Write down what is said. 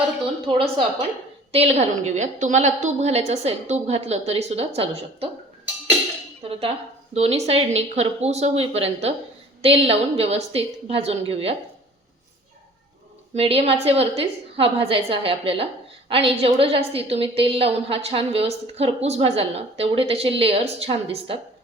वरतून थोडंसं आपण तेल घालून घेऊयात. तुम्हाला तूप घालायचं असेल, तूप घातलं तरीसुद्धा चालू शकतं. तर आता दोन्ही साईडनी खरपूस होईपर्यंत तेल लावून व्यवस्थित भाजून घेऊयात. मीडियम आचेवरतीच हा भाजायचा आहे आपल्याला आणि जेवढं जास्ती तुम्ही तेल लावून हा छान व्यवस्थित खरपूस भाजाल ना, तेवढे त्याचे लेयर्स छान दिसतात.